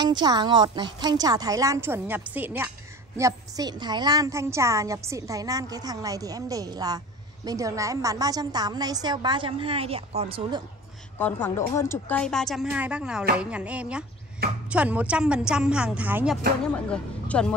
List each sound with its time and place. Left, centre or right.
0.2 s a woman's voice: centre
11.1 s speech: centre
16.7 s speech: centre